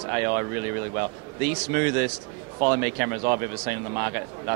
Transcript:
AI really, really well. The smoothest follow me cameras I've ever seen in the market.